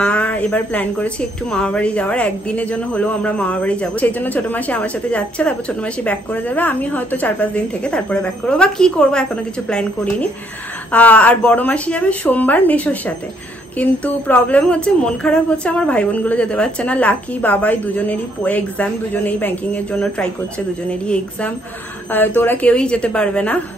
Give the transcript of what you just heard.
এবার প্ল্যান করেছি একটু মামাবাড়ি যাওয়ার, একদিনের জন্য হলেও আমরা মামাবাড়ি যাবো। সেই জন্য ছোট মাসি আমার সাথে যাচ্ছে, তারপর ছোট মাসি ব্যাক করে যাবে। আমি হয়তো 4-5 দিন থেকে তারপরে ব্যাক করবো, বা কি করবো এখনো কিছু প্ল্যান করিনি। আর বড় মাসি যাবে সোমবার মেশোর সাথে। কিন্তু প্রবলেম হচ্ছে, মন খারাপ হচ্ছে, আমার ভাই বোনগুলো যেতে পারছে না। লাকি বাবাই দুজনেরই এক্সাম, দুজনেই ব্যাংকিং এর জন্য ট্রাই করছে, দুজনেরই এক্সাম, তো ওরা কেউই যেতে পারবে না।